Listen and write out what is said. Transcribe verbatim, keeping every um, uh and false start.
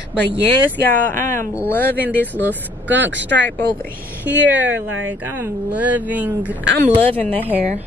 But yes, y'all, I am loving this little skunk stripe over here. Like, I'm loving, I'm loving the hair.